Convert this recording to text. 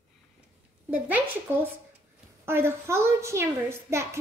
The ventricles are the hollow chambers that